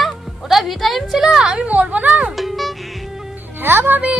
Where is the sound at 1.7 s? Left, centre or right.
Right.